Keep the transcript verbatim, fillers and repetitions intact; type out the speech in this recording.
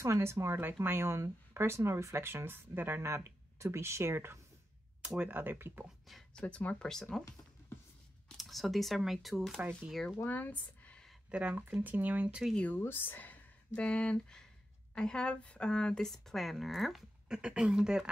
One is more like my own personal reflections that are not to be shared with other people. So it's more personal. So these are my two five-year ones that I'm continuing to use. Then I have uh, this planner that.